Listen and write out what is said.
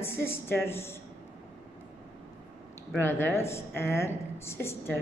Sisters. Brothers and sisters.